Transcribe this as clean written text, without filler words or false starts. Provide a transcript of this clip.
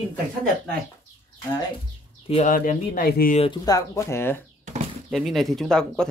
Cảnh sát Nhật này. Đấy. Thì đèn pin này thì chúng ta cũng có thể, đèn pin này thì chúng ta cũng có thể.